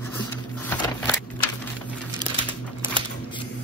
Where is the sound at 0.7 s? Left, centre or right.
Centre.